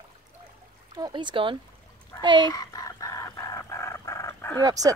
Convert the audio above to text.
Oh, he's gone. Hey. You upset?